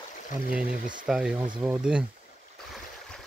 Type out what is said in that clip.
Kamienie wystają z wody.